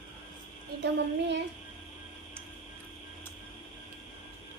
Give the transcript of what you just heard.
इथं मम्मी आहे.